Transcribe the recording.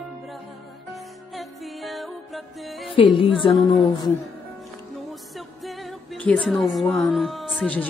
Feliz Ano Novo! Que esse novo ano seja de